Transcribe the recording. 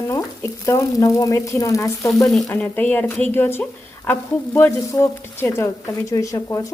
એકદમ નવો મેથીનો નાસ્તો બની અને તૈયાર થઈ ગયો છે. આ ખૂબ જ સોફ્ટ છે, તમે જોઈ શકો છો.